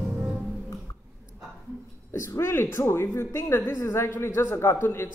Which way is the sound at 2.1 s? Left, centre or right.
Left.